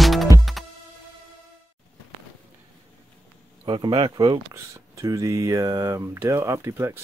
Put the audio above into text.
Welcome back, folks, to the Dell Optiplex